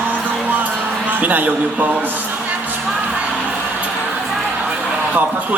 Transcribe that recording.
พี่นายยกนิ้วโป้ง ขอบพระคุณ